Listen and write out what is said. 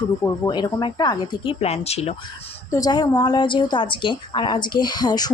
শুরু করব, এরকম একটা আগে থেকেই প্ল্যান ছিল। তো যাই হোক, মহালয়া যেহেতু আজকে, আর আজকে।